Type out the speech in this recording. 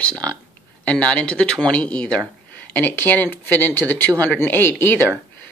Not. And not into the 20 either. And it can't fit into the 208 either.